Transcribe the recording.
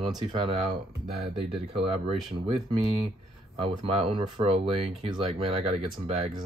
Once he found out that they did a collaboration with me, with my own referral link, he's like, man, I got to get some bags.